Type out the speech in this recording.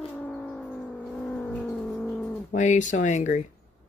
Why are you so angry?